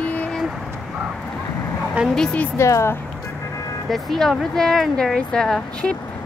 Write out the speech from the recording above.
And this is the sea over there, and there is a ship.